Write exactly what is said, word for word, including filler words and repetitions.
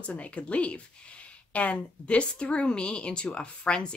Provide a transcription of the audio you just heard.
And they could leave. And this threw me into a frenzy.